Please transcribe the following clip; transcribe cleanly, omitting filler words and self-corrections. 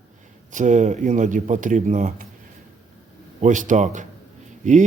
Це іноді потрібно ось так. І